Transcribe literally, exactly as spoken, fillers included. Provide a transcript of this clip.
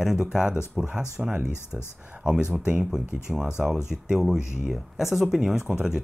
Eram educadas por racionalistas, ao mesmo tempo em que tinham as aulas de teologia. Essas opiniões contraditórias